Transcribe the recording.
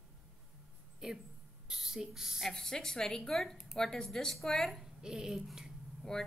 F6. F6, very good. What is this square? A8. What